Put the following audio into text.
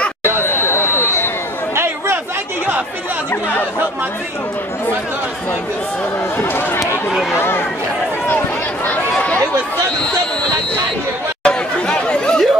Hey, refs, I give y'all $50 to get out and help my team. My daughter's like this. It was 7-7 when I got here. You.